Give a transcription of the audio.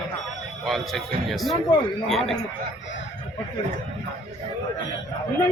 వాళ్ళు చెకింగ్ చేస్తారు గేదెకి.